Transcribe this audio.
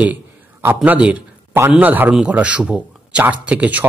আপনাদের পান্না ধারণ করা শুভ। 4 থেকে 6।